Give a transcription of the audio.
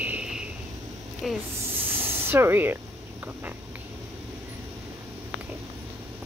Okay, sorry. Go back. Okay.